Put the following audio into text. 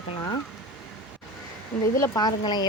இந்த இதில் பாருங்களேன்.